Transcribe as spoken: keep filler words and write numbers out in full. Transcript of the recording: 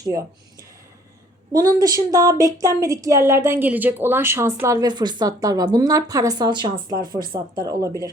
Bunun dışında beklenmedik yerlerden gelecek olan şanslar ve fırsatlar var. Bunlar parasal şanslar, fırsatlar olabilir.